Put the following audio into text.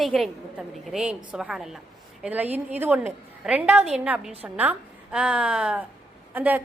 செய்கிறேன்? முத்தமிடுகிறேன். சுபஹானல்லாஹ். இதுல இது ஒண்ணு. ரெண்டாவது என்ன அப்படின்னு சொன்னா, அந்த